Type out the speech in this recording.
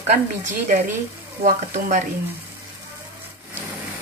Biji dari kuah ketumbar ini.